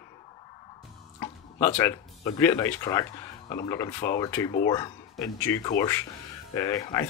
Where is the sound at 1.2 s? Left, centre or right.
Centre.